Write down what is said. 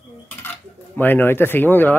Bueno, ahorita seguimos grabando.